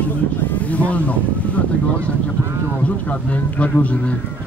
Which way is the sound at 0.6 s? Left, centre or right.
Left.